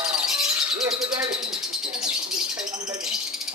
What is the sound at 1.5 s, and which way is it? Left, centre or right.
Bird, centre.